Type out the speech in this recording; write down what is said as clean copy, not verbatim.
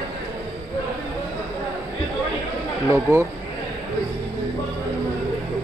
Logo.